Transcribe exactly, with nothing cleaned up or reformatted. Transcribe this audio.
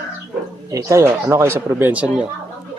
Eh kayo, ano kayo sa prevention nyo?